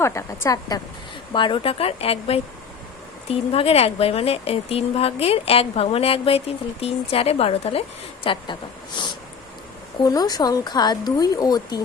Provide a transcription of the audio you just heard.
টাকা, 4 টাকা। 12 টাকার 1/3 ভাগের 1 বাই মানে 3 ভাগের 1 ভাগ মানে 1/3, তাহলে 3 4-এ 12, তাহলে 4 টাকা। কোনো সংখ্যা 2 ও 3।